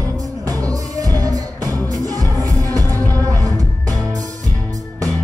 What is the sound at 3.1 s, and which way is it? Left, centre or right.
Music, right.